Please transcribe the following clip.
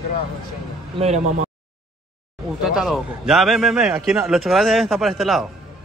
Mire, mamá. Usted está loco. Ya, ven, ven, ven. Aquí no, los chocolates deben estar por este lado.